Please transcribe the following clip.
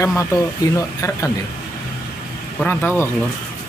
atau Hino RN ya, kurang tahu aku lur.